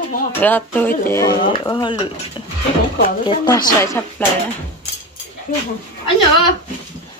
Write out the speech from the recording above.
Rồi tôi thì ô lự cái ta sai sắp lại nè. Anh nhớ.